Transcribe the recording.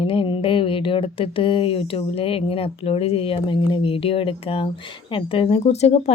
എങ്ങനെയുണ്ട് വീഡിയോ എടുത്തിട്ട് യൂട്യൂബിൽ എങ്ങനെ അപ്ലോഡ് ചെയ്യാം, എങ്ങനെ വീഡിയോ എടുക്കാം എന്നതിനെക്കുറിച്ചൊക്കെ.